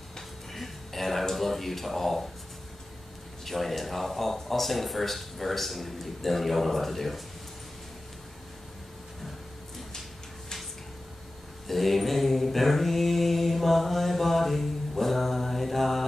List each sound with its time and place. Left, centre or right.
0.5 s music: centre
1.3 s speech: centre
3.4 s speech: centre
11.6 s mantra: centre